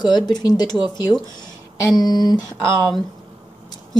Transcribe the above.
Good between the two of you, and